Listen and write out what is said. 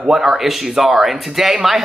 What our issues are. And today my